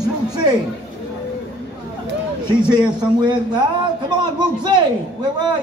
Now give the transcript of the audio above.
Ruthie? She's here somewhere. Ah, come on, Ruthie! Where are